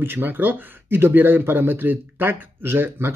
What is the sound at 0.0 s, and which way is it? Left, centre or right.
Speech, right.